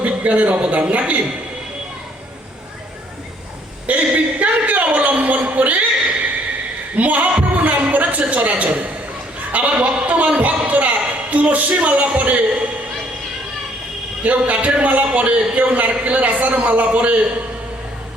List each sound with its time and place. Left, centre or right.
0.0 s speech: right
3.8 s a sound: right
9.5 s a man's voice: right
14.3 s a man's voice: right